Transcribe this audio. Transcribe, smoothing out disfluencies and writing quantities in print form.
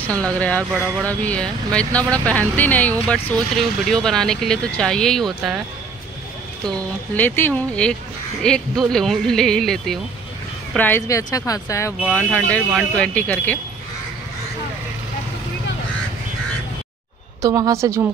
लग रहा है यार, बड़ा बड़ा भी है। मैं इतना बड़ा पहनती नहीं हूँ, बट सोच रही हूँ वीडियो बनाने के लिए तो चाहिए ही होता है, तो लेती हूँ एक दो ले ही लेती हूँ। प्राइस भी अच्छा खासा है, 100 120 करके। तो वहाँ से झुमका।